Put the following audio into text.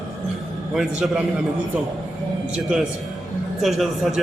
Pomiędzy żebrami a miednicą, gdzie to jest coś na zasadzie.